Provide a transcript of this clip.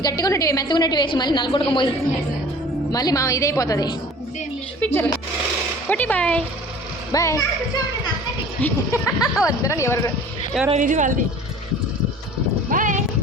గట్టిగా ఉన్నట్టు మెత్తగా ఉన్నట్టు వేసి మళ్ళీ నలగొట్టుకొని పోయి మళ్ళీ మా ఇదైపోతుంది. చూపించారు కొట్టి. Bye bye. వద్దరని ఎవరు ఎవరో ఇది వాళ్ళది. బాయ్.